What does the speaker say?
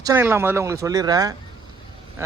பிரச்சனைகள் நான் முதல்ல உங்களுக்கு சொல்லிடுறேன்.